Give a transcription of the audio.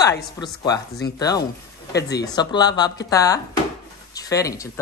Iguais pros quartos, então, quer dizer, só pro lavabo que tá diferente. Então,